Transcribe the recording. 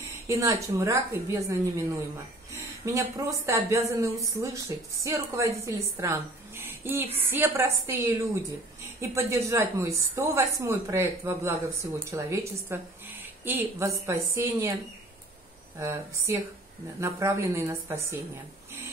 Иначе мрак и бездна неминуема. Меня просто обязаны услышать все руководители стран и все простые люди и поддержать мой 108-й проект во благо всего человечества и во спасение всех, направленный на спасение.